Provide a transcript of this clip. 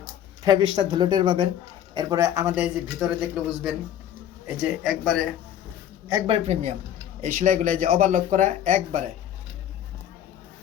ফেব্রিক্সটা ধুলো টের পাবেন। এরপরে আমাদের এই যে ভিতরে দেখলে বুঝবেন, এই যে একবারে একবারে প্রিমিয়াম। এই সেলাইগুলো এই যে ওভারলক করা একবারে।